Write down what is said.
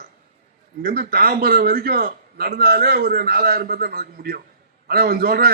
இங்கிருந்து தாம்பரம் வரைக்கும் நடந்தாலே ஒரு 4000 பேர் தான் நடக்க முடியும். ஆனா அவன் சொல்றான்.